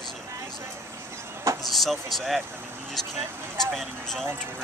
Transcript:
Is a selfless act. I mean, you just can't expand in your zone to where